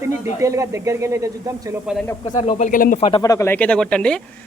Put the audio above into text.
డీటెయిల్గా దగ్గరికి వెళ్ళి అయితే చూద్దాం. చలో పదండి, ఒక్కసారి లోపలికి వెళ్ళే ముందు ఫటాఫట్ ఒక లైక్ అయితే కొట్టండి.